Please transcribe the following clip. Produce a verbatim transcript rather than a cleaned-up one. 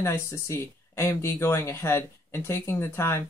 Nice to see A M D going ahead and taking the time.